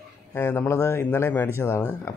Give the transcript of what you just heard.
നമ്മളത് ഇന്നലെ മേടിച്ചതാണ്.